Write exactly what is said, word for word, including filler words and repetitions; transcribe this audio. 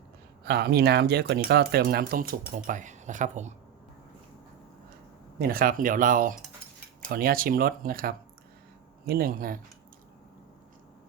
มีน้ำเยอะกว่านี้ก็เติมน้ำต้มสุกลงไปนะครับผม นี่นะครับ เดี๋ยวเรา ขออนุญาตชิมรสนะครับ นิดหนึ่งนะ